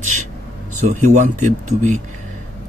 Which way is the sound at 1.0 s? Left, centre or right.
Right.